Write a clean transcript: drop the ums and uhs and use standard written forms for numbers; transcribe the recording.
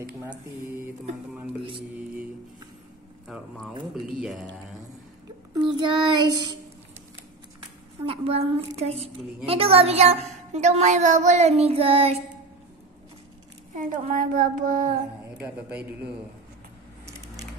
Nikmati teman-teman beli. Kalau mau beli ya. Nih guys. Enak banget guys. Belinya itu gak bisa untuk main bubble nih guys. Untuk main bubble. Nah, ya udah bye-bye dulu.